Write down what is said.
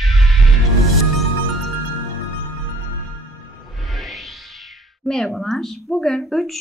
Merhabalar. Bugün 3